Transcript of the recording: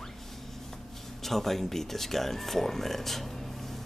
Let's hope I can beat this guy in 4 minutes.